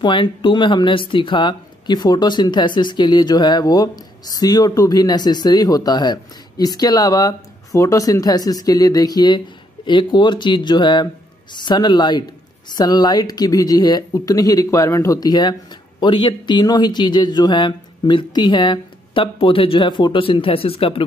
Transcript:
6.2 में हमने सीखा कि फोटोसिंथेसिस के लिए जो है वो CO2 भी नेसेसरी होता है। इसके अलावा फोटोसिंथेसिस के लिए देखिए एक और चीज जो है सनलाइट, सनलाइट की भी जो है उतनी ही रिक्वायरमेंट होती है। और ये तीनों ही चीजें जो है मिलती हैं तब पौधे जो है फोटोसिंथेसिस का।